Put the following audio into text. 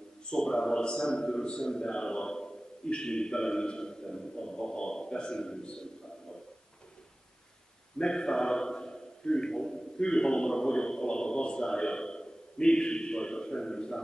Szobrával szemtől szembeállva ismét belenézhettem abba a beszélő szentházba. Megfáradt, kőhalomra rogyott alak a gazdája, még sincs rajta semmi.